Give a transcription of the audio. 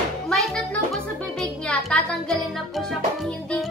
May tatlo po sa bibig niya. Tatanggalin na po siya kung hindi.